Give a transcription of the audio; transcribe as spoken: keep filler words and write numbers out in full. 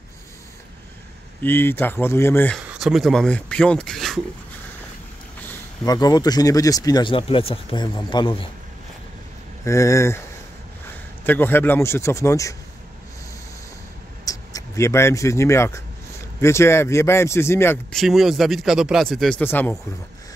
I tak, ładujemy. Co my to mamy? Piątki. Wagowo to się nie będzie spinać na plecach, powiem wam, panowie. Eee, tego hebla muszę cofnąć. Wjebałem się z nim jak... Wiecie, wjebałem się z nim jak przyjmując Dawidka do pracy, to jest to samo, kurwa.